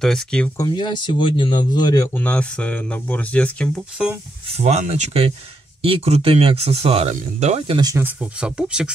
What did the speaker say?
То есть Киевком я. Сегодня на обзоре у нас набор с детским пупсом, с ванночкой и крутыми аксессуарами. Давайте начнем с пупса. Пупсик.